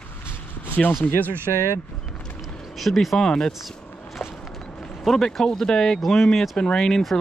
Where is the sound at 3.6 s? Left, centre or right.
Centre.